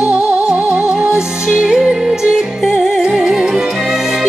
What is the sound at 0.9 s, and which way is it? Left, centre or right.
Music, centre.